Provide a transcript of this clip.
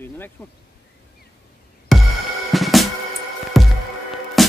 See you in the next one.